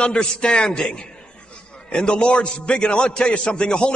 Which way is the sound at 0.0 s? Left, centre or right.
Left.